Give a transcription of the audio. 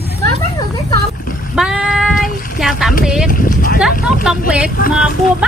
Bye, chào tạm biệt. Kết thúc công việc mò cua bắt.